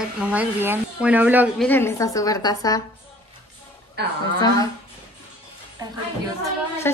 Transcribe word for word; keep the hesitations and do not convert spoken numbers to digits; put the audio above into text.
Nos va a ir bien. Bueno, vlog, miren esta super taza. Ah. Ya.